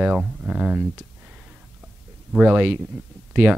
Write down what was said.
And really, the